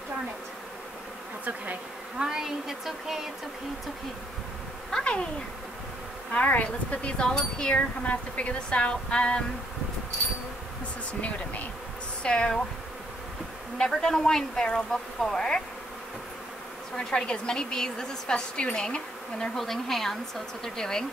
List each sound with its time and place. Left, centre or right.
2.1 s speech: centre
4.9 s speech: centre
6.3 s speech: left
11.1 s a woman's voice: left
13.7 s a woman's voice: centre
16.9 s a woman's voice: centre